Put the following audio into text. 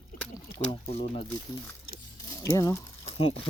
Kulong-kulo na dito. Ayan oh.